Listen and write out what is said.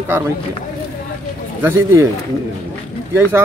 कार्रवाई किया। जैसे टीआई साहब।